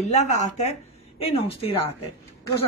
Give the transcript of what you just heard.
Lavate e non stirate. Cosa